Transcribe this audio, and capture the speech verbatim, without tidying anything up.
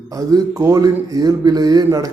அது கோளின் இயல்பிலேயே.